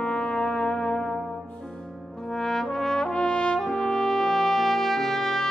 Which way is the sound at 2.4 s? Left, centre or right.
Centre.